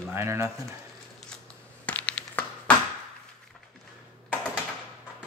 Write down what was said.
Line or nothing.